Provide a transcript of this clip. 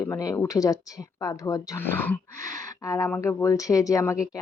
মানে উঠে যাচ্ছে পা ধোয়ার জন্য। আর আমাকে বলছে যে আমাকে।